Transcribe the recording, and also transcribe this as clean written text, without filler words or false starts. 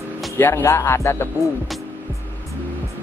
Biar nggak ada debu.